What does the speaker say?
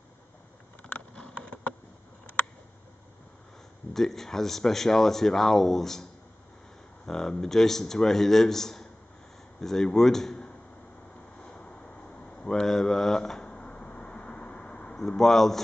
Dick has a speciality of owls. Adjacent to where he lives is a wood where the wild